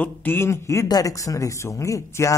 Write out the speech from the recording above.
तो तीन ही direction ratio होंगे, चार।